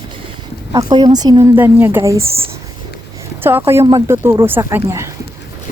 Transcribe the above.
Ako yung sinundan niya, guys. So ako yung magtuturo sa kanya.